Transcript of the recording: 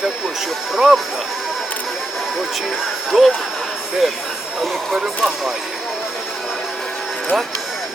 Також, що правда, хоч і довго, темно, але перемагає. Так?